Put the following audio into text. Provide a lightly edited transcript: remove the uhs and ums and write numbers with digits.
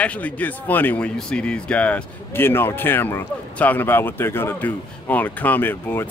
Actually gets funny when you see these guys getting on camera talking about what they're gonna do on a comment board.